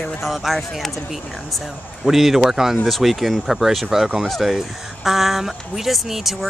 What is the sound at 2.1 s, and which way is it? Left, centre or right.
Speech, centre.